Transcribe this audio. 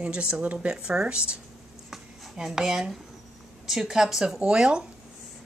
In just a little bit first, and then 2 cups of oil.